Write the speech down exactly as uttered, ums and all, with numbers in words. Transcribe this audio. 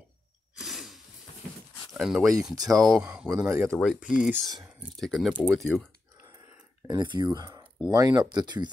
And the way you can tell whether or not you got the right piece is take a nipple with you. And if you line up the two